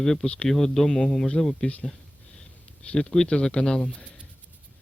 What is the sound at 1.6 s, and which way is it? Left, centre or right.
Speech, left.